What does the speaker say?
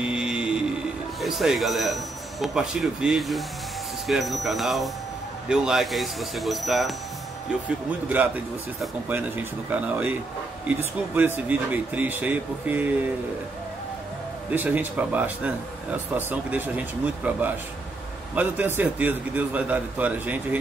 E é isso aí, galera. Compartilha o vídeo, se inscreve no canal, dê um like aí se você gostar. E eu fico muito grato aí de você estar acompanhando a gente no canal aí. E desculpa por esse vídeo meio triste aí, porque deixa a gente para baixo, né? É uma situação que deixa a gente muito para baixo. Mas eu tenho certeza que Deus vai dar a vitória a gente.